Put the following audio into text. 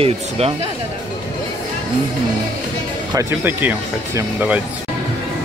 Да? Да. Угу. Хотим такие? Хотим, давайте.